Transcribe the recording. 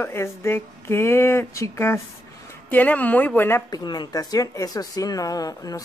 Es de que, chicas, tiene muy buena pigmentación. Eso sí, no.